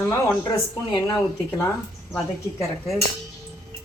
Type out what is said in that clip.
நம்ம 1.5 ஸ்பூன் எண்ணெய் ஊற்றிக்கலாம் வதக்கிக்கிறதுக்கு.